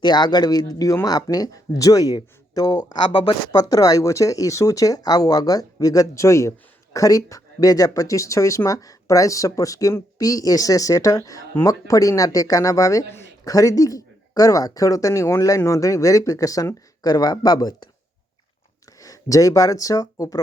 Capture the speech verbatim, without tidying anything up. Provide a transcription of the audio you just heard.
તે આગળ વિડીયોમાં આપણે જોઈએ. તો આ બાબત પત્ર આવ્યો છે, એ શું છે, આવો આગળ વિગત જોઈએ. ખરીફ બે હજાર પચીસ છવ્વીસમાં price support scheme P S S હેઠળ મગફળીના ટેકાના ભાવે ખરીદી કરવા ખેડૂતોની ઓનલાઈન નોંધણી વેરિફિકેશન કરવા બાબત. જય ભારત સહ ઉપર.